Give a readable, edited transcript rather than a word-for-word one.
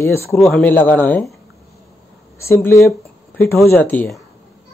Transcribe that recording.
ये स्क्रू हमें लगाना है, सिंपली ये फिट हो जाती है।